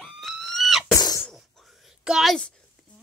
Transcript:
Guys.